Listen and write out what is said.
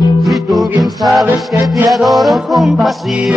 Si tú bien sabes que te adoro con pasión.